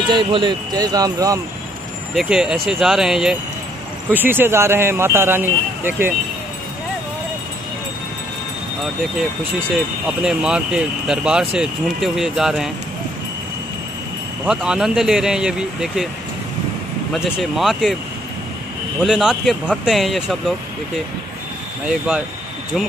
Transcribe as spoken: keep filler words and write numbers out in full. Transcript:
जय भोले, जय राम राम। देखिए ऐसे जा रहे हैं, ये खुशी से जा रहे हैं माता रानी। देखिए और देखिए खुशी से अपने माँ के दरबार से झूमते हुए जा रहे हैं, बहुत आनंद ले रहे हैं ये भी। देखिए मजे से माँ के भोलेनाथ के भक्त हैं ये सब लोग। देखिए मैं एक बार झूम।